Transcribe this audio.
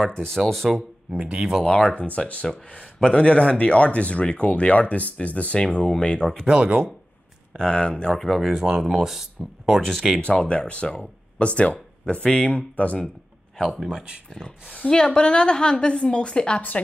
Art is also medieval art and such. So, but on the other hand, the art is really cool. The artist is the same who made Archipelago, and Archipelago is one of the most gorgeous games out there. So, but still, the theme doesn't help me much, you know. Yeah, but on the other hand, this is mostly abstract.